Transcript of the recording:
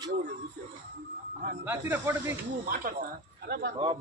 Lakshana photo.